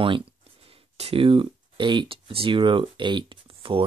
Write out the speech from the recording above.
0.28084.